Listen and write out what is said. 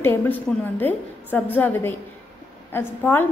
Table spoon வந்து சப்ஜா விதை. பால்.